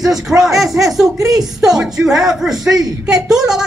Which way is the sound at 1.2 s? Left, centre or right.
Right.